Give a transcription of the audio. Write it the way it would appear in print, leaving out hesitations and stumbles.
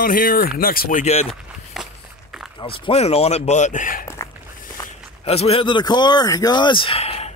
Here next weekend. I was planning on it, but as we head to the car, guys,